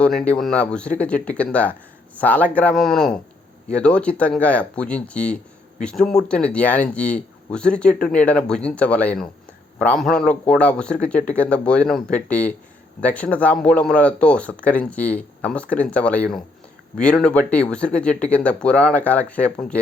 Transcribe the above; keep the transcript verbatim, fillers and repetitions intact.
నిండి ఉన్న ఉసిరిక చెట్టు కింద సాలగ్రామమును యథోచితంగా పూజించి విష్ణుమూర్తిని ధ్యానించి ఉసిరి చెట్టు నీడన భుజించవలయను. బ్రాహ్మణులకు కూడా ఉసిరిక చెట్టు కింద భోజనం పెట్టి దక్షిణ తాంబూలములతో సత్కరించి నమస్కరించవలయును. వీలును బట్టి ఉసిరిక చెట్టు కింద పురాణ కాలక్షేపం.